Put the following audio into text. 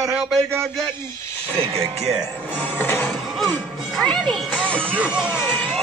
How big I'm getting? Think again. Granny!